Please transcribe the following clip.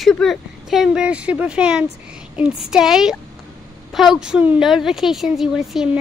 Super Bear super fans, and stay posting notifications you want to see.